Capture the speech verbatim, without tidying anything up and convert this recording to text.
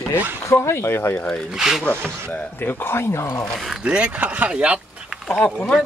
でかい。はいはいはい、にキロクラスですね。でかいな。でかい、やった。あ、この間。